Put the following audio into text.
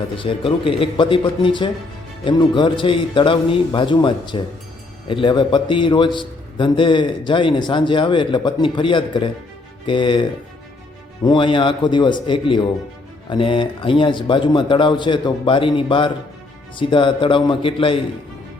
સાથે શેર કરું કે એક પતિ પત્ની છે, એમનું ઘર છે એ તળાવની બાજુમાં જ છે. એટલે હવે પતિ રોજ ધંધે જાય ને સાંજે આવે એટલે પત્ની ફરિયાદ કરે કે હું અહીંયા આખો દિવસ એકલી હોઉં અને અહીંયા જ બાજુમાં તળાવ છે, તો બારીની બહાર સીધા તળાવમાં કેટલાય